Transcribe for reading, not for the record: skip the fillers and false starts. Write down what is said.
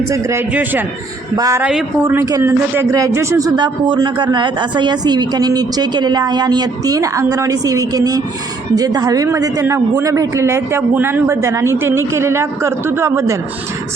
Graduation 12वी पूर्ण केल्यानंतर त्या ग्रॅज्युएशनसुद्धा पूर्ण करणार आहेत, असा या सेविकांनी निश्चय केलेला आहे. आणि या तीन अंगणवाडी सेविकेने जे 10वीमध्ये त्यांना गुण भेटलेले आहेत, त्या गुणांबद्दल आणि त्यांनी केलेल्या कर्तृत्वाबद्दल.